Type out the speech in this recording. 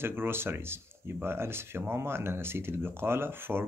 The groceries. يبقى آسف يا ماما أنا نسيت البقالة.